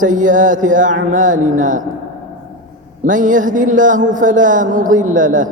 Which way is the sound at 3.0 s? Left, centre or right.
Right.